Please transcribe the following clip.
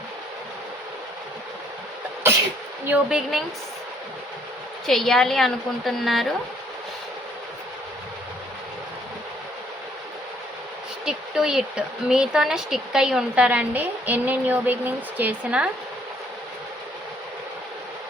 New beginnings చెయ్యాలి అనుకుంటున్నారు. Stick to it. మీతోనే స్టిక్ అయ్యి ఉంటారండి ఎన్ని న్యూ బిగినింగ్స్ చేసినా.